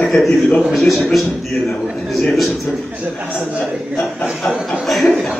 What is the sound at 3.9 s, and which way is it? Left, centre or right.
A man's voice, centre.